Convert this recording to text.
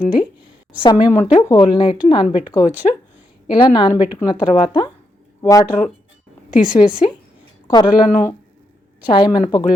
సమయం ఉంటే whole night నానబెట్టుకోవచ్చు. ఇలా నానబెట్టుకున్న తర్వాత వాటర్ తీసివేసి కొర్రలను చాయ్ మినపగుళ్ళ.